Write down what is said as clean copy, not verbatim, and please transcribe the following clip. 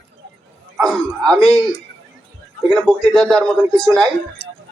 আমি এখানে বক্তৃতা দেওয়ার মতন কিছু নাই।